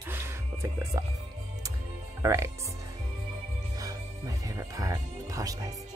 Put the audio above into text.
We'll take this off. All right. My favorite part, Posh Spice.